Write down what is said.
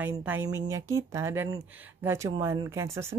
Timingnya kita, dan nggak cuman Cancer.